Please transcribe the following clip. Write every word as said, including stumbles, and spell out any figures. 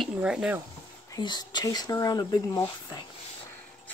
Eating right now. He's chasing around a big moth thing.